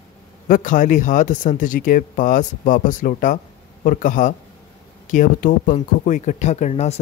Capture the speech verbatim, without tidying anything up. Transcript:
वह खाली हाथ संत जी के पास वापस लौटा और कहा कि अब तो पंखों को इकट्ठा करना।